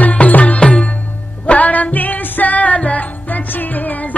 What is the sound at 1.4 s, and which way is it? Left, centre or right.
Music, left.